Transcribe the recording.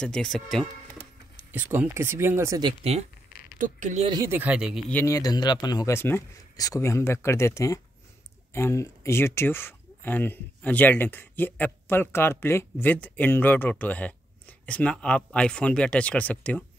देख सकते हो। इसको हम किसी भी एंगल से देखते हैं तो क्लियर ही दिखाई देगी, ये नहीं है धुंधलापन होगा इसमें। इसको भी हम बैक कर देते हैं। And YouTube and जेल्डिंग, ये Apple CarPlay with Android Auto है। इसमें आप आईफोन भी अटैच कर सकते हो।